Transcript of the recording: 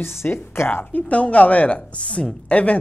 Ser caro. Então, galera, sim, é verdade.